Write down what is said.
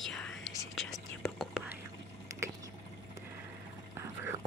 Я сейчас не покупаю грим в их.